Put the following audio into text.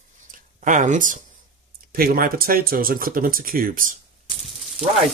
And peel my potatoes and cut them into cubes. Right,